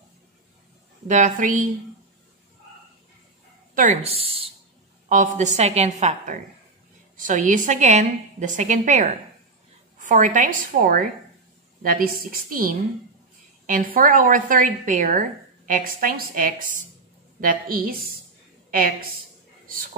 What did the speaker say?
The three terms of the second factor. So use again the second pair. 4 times 4, that is 16. And for our third pair, x times x, that is x squared.